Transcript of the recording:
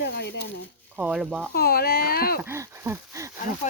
เลือกเอาอีกได้นะ ขอหรือบ่ ขอแล้ว อันนั้นคอย